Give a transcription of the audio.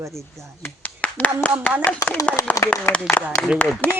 ದೇವರಿದ್ದಾನೆ, ನಮ್ಮ ಮನಸ್ಸಿನಲ್ಲಿ ದೇವರಿದ್ದಾನೆ. Very good.